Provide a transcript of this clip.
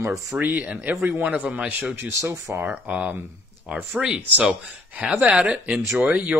Are free, and every one of them I showed you so far are free. So have at it. Enjoy